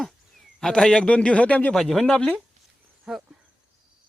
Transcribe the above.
आता एक दोन दिवस होते आमची भाजी, हो ना आपली? हो.